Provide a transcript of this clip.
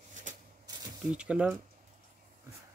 Peach colour.